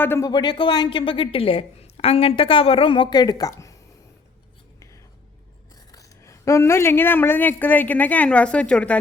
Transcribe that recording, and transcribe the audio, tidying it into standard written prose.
ഗോതമ്പ് പൊടിയൊക്കെ വാങ്ങിക്കുമ്പോൾ കിട്ടില്ലേ, അങ്ങനത്തെ കവറും ഒക്കെ എടുക്കാം. ഇതൊന്നുമില്ലെങ്കിൽ നമ്മൾ നെക്ക് തയ്ക്കുന്ന ക്യാൻവാസ് വെച്ച് കൊടുത്താൽ.